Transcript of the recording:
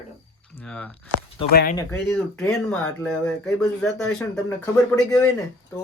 હા, તો ભાઈ આને કહી દીધું ટ્રેનમાં, એટલે હવે કઈ બાજુ જતા હશો ને તમને ખબર પડી ગઈ હોય ને તો.